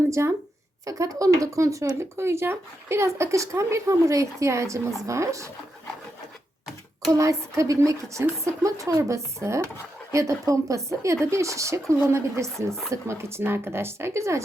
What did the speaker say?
Kullanacağım. Fakat onu da kontrollü koyacağım. Biraz akışkan bir hamura ihtiyacımız var. Kolay sıkabilmek için sıkma torbası ya da pompası ya da bir şişe kullanabilirsiniz sıkmak için arkadaşlar. Güzelce.